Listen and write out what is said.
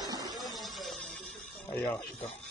Aí, ó, Chicão.